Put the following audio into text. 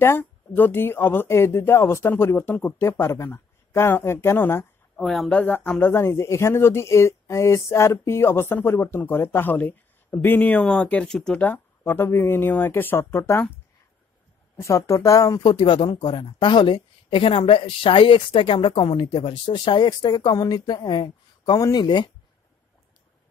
যদি এই দুইটা অবস্থান পরিবর্তন করতে পারবে না, কেননা আমরা জানি যে এখানে যদি S আর পি অবস্থান পরিবর্তন করে তাহলে বিনিয়ামকের সূত্রটা অর্থাৎ বিনিয়ামকের শর্তটা প্রতিপাদন করে না। তাহলে এখানে আমরা সাই এক্সটাকে আমরা কমন নিতে পারি। তো সাই এক্সটাকে কমন নিলে।